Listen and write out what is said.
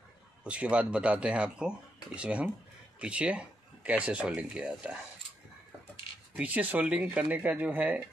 उसके बाद बताते हैं आपको इसमें हम पीछे कैसे सोल्डरिंग किया जाता है। पीछे सोल्डरिंग करने का जो है।